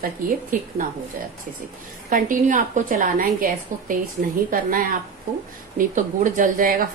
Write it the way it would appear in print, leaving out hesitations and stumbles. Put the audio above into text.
तक ये थिक ना हो जाए अच्छे से। कंटिन्यू आपको चलाना है, गैस को तेज नहीं करना है आपको, नहीं तो गुड़ जल जाएगा।